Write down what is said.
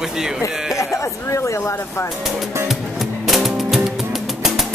With you, yeah. That was really a lot of fun.